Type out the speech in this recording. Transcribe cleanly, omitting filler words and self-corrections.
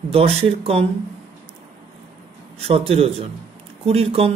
10-এর কম 17 জন, 20-র কম।